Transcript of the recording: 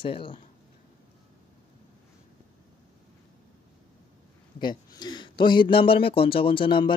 Okay, तो hit number में कौन सा कौन सा नंबर।